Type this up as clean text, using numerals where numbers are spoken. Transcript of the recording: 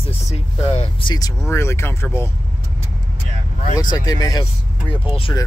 This seat's really comfortable. Yeah, it looks like they may have reupholstered it